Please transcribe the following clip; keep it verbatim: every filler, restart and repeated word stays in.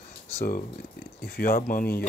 So if you have money in your